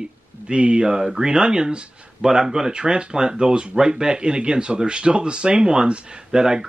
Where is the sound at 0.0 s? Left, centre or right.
Right.